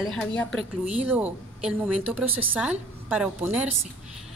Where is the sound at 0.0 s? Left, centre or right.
Centre.